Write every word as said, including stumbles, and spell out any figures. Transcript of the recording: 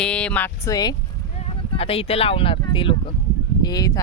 हे मागचं आहे, आता इथं लावणार ते लोक. हे.